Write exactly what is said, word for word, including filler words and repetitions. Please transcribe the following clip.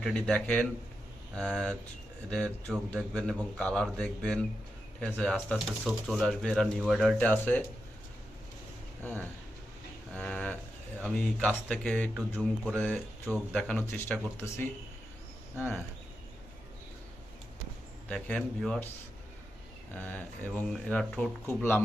Teddy দেখেন, এদের চোখ দেখবেন এবং কালার দেখবেন, ঠিক আছে। আস্তে আস্তে চোখ চলে আসবে, এরা নিউ অ্যাডাল্টে আছে। হ্যাঁ, আমি কাছ থেকে একটু জুম করে চোখ দেখানোর চেষ্টা করতেছি। হ্যাঁ, দেখেন ভিউয়ার্স, এবং এরা ঠোঁট খুব লম্বা।